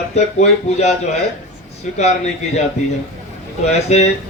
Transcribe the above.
तब तक कोई पूजा जो है स्वीकार नहीं की जाती है। तो ऐसे।